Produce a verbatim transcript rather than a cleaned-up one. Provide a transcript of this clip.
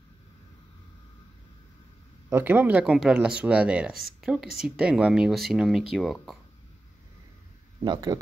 Ok, vamos a comprar las sudaderas. Creo que sí tengo, amigos, si no me equivoco. No, creo que